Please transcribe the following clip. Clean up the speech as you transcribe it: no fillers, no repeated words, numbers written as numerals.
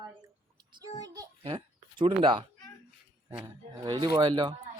ചൂടുണ്ടാ? വെയിൽ പോയല്ലോ.